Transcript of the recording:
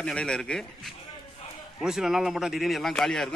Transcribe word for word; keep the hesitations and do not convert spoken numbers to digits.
நிலையில் இருக்குது. ஒரு சில நாளில் மட்டும் திடீர்னு எல்லாம் காலியாக இருக்கும்.